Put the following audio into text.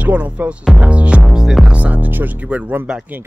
What's going on, fellas? This is Pastor Sean. I'm standing outside the church and get ready to run back in.